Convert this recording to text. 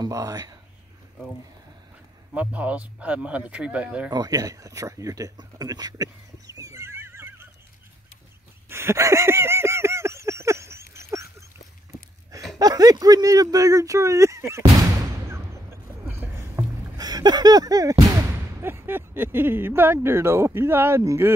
By. Oh, my paw's hiding behind the tree back there. Oh yeah, that's right. You're dead behind the tree. I think we need a bigger tree. He's back there though. He's hiding good.